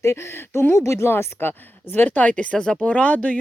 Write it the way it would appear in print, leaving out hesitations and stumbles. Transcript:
Тому, будь ласка, звертайтеся за порадою.